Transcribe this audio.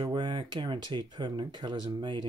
Wear, guaranteed permanent colours and made